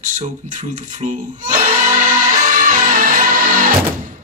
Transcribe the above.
Soaking through the floor.